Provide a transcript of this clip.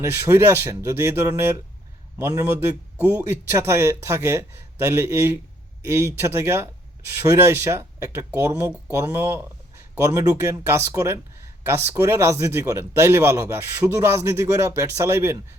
মানে সইরে আসেন। যদি এই ধরনের মনের মধ্যে কু ইচ্ছা থাকে তাইলে এই এই ইচ্ছা থেকে সইরা আইসা একটা কর্মে ঢুকেন, কাজ করেন, কাজ করে রাজনীতি করেন, তাইলে ভালো হবে। আর শুধু রাজনীতি করে পেট চালাইবেন,